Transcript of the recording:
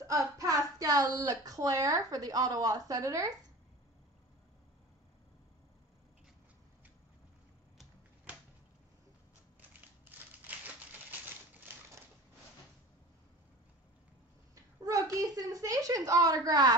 Of Pascal Leclaire for the Ottawa Senators. Rookie Sensations autograph